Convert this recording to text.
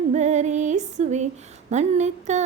இயேசுவே மண்ணுக்கா.